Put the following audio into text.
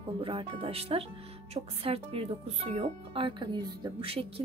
Olur arkadaşlar. Çok sert bir dokusu yok. Arka yüzü de bu şekilde.